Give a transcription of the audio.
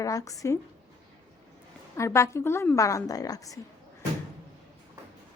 রাখছি, আর বাকিগুলো আমি বারান্দায় রাখছি।